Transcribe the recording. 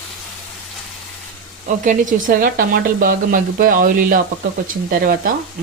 Okay అండి, చూసారుగా టమాటాలు బాగా మగ్గిపోయి ఆయిల్ ఇలా పక్కకు వచ్చిన తర్వాత.